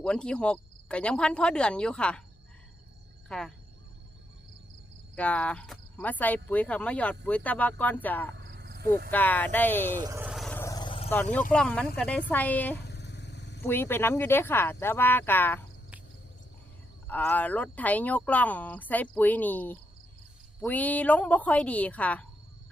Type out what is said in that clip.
วันที่ 6ก็ยังพันพอเดือนอยู่ค่ะ ค่ะ ก็ มาใส่ปุ๋ยค่ะมาหยอดปุ๋ยแต่ว่าก่อนจะปลูกกาได้ ตอนยกล่องมันก็ได้ใส่ ปุ๋ยไปน้ำอยู่เด้ค่ะ แต่ว่ากา รถไถยกล่องใส่ปุ๋ยนี่ ปุ๋ยลงบ่ค่อยดีค่ะ